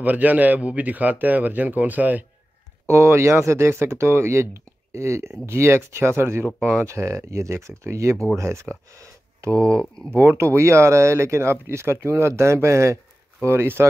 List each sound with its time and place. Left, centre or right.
0.0 s speech: right
2.9 s speech: right
8.9 s speech: right
10.1 s speech: right